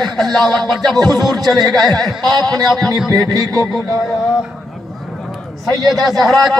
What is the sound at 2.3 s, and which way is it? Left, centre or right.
Music, right.